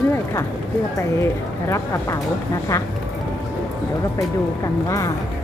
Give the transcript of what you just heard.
รื่อยๆค่ะ เพื่อไป รับกระเป๋านะคะ เดี๋ยวเราไปดูกันว่า